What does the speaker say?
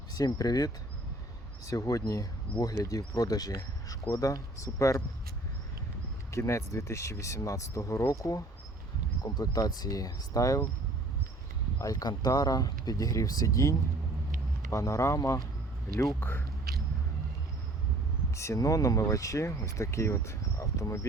Всім привіт! Сьогодні в огляді в продажі Шкода Superb. Кінець 2018 року. В комплектації Style, Алькантара, підігрів сидінь, панорама, люк, ксенон, омивачі. Ось такий от автомобіль.